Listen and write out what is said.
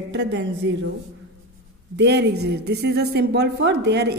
Greater than 0, there exists. This is a symbol for there.